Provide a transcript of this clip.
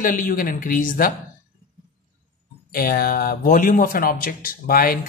Similarly, you can increase the volume of an object by